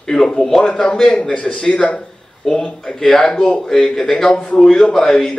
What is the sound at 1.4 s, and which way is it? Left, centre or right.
Speech, left.